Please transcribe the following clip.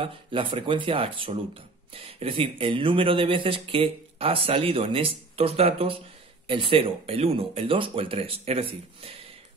La frecuencia absoluta. Es decir, el número de veces que ha salido en estos datos el 0, el 1, el 2 o el 3. Es decir,